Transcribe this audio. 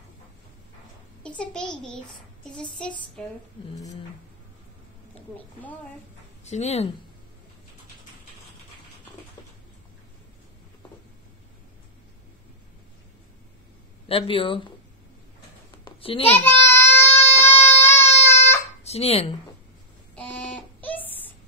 It's a baby. It's a sister. Let's make more. Sino yan? Love you. Sino yan? Sino yan? Is.